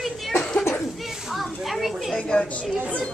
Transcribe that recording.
Right there, then everything.